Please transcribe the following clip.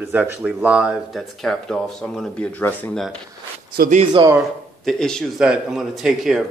Is actually live, that's capped off, so I'm going to be addressing that. So these are the issues that I'm going to take care of.